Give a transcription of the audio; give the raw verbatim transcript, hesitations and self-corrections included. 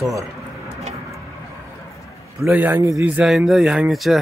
Bular yangi dizaynda, yangicha.